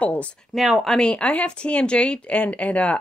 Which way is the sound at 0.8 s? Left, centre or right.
Centre.